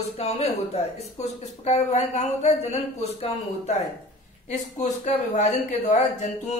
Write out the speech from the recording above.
कोशिकाओं में होता है। इस प्रकार का विभाजन कहाँ होता है? जनन कोशिकाओं में होता है। इस कोशिका विभाजन के द्वारा जंतुओं।